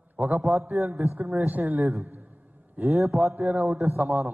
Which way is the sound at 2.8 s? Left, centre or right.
Right.